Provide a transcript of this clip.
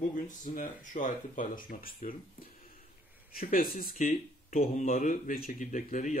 Bugün sizinle şu ayeti paylaşmak istiyorum. Şüphesiz ki tohumları ve çekirdekleri.